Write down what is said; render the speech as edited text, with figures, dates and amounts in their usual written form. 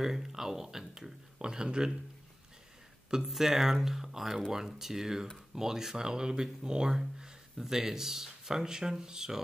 I will enter 100. But then I want to modify a little bit more this function. So